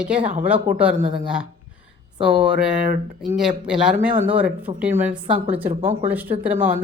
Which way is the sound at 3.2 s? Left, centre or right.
Centre.